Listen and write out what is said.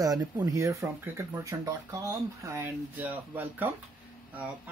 Nipun here from cricketmerchant.com, and welcome.